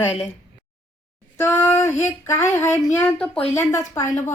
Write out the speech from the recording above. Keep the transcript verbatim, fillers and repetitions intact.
राहिले. तर हे काय आहे, मी तर पहिल्यांदाच पाहिलं बा.